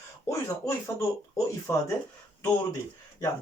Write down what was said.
O yüzden o ifade doğru değil. Yani.